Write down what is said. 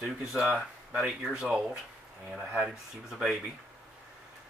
Duke is about 8 years old, and I had him since he was a baby.